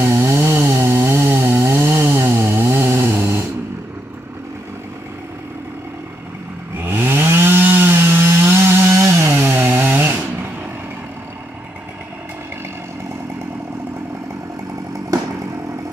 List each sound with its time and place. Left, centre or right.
0.0 s chainsaw: right
6.8 s chainsaw: right